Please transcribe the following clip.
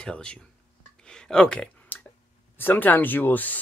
Tells you. Okay. Sometimes you will